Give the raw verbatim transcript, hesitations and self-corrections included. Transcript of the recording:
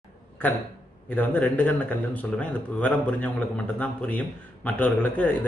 கல். இதை வந்து ரெண்டு கண்ணு கல்லுன்னு சொல்லுவேன். இது விவரம் புரிஞ்சவங்களுக்கு மட்டும்தான் புரியும், மற்றவர்களுக்கு இது.